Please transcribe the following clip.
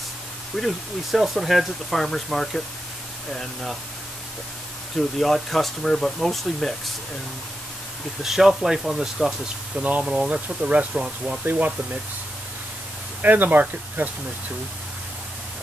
We sell some heads at the farmer's market and to the odd customer, but mostly mix. And the shelf life on this stuff is phenomenal, and that's what the restaurants want. They want the mix, and the market customers too.